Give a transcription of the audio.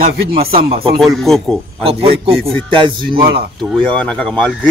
David Massamba. Popol Coco en direct des États-Unis. Voilà. Tokoya wana kaka malgré.